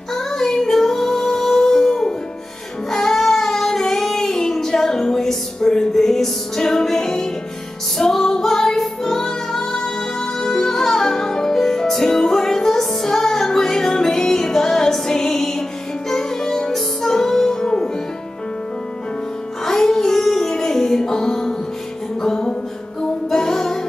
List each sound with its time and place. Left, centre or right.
0.1 s music: centre
2.9 s child singing: centre
8.0 s music: centre
19.6 s music: centre
22.2 s a sound: centre
23.3 s music: centre